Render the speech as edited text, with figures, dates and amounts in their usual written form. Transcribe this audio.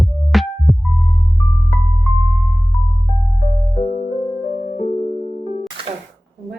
Так, у